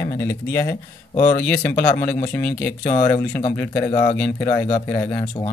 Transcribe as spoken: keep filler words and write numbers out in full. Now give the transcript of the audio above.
मैंने लिख दिया है। और ये simple harmonic motion mean कि एक रेवोल्यूशन कंप्लीट करेगा, अगेन फिर आएगा, फिर आएगा, and so on.